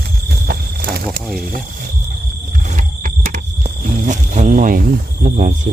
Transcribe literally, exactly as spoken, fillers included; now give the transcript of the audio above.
ทางพวกเขาอีกเลย นี่นะทางหน่อยมันมันหวานสิ